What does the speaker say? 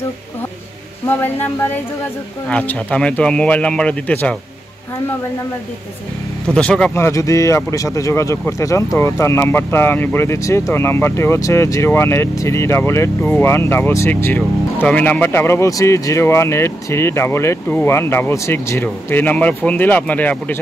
Mobile নাম্বারে যোগাযোগ করুন। আচ্ছা, তার মানে তোমার মোবাইল নাম্বারে দিতে চাও? হ্যাঁ, মোবাইল নাম্বার দিতেছি। তো দর্শক, আপনারা যদি আপুটির সাথে যোগাযোগ করতে চান তো তার নাম্বারটা আমি বলে দিচ্ছি। তো নাম্বারটি হচ্ছে 01838821660। তো আমি নাম্বারটা আবারও বলছি, 01838821660। তো এই নাম্বারে ফোন দিলে আপনারা এই আপুটির সাথে।